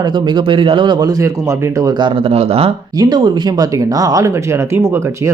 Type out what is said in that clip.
மிகப்பெரிய அளவில் வலு சேர்க்கும் அப்படின்ற ஒரு காரணத்தினால தான் இந்த ஒரு விஷயம் பார்த்தீங்கன்னா ஆளுங்கட்சியான திமுக கட்சியை